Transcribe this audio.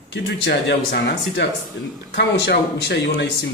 Kitu cha ajabu sana, kama ushaiona hii simu.